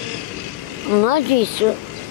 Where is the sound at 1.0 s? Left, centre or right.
Left.